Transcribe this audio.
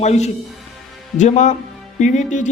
આવ્યું છે, જેમાં પીવીટીજી.